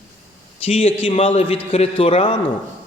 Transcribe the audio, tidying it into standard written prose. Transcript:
Ті, які мали відкриту рану,